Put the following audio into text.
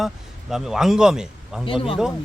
그다음에 왕거미도.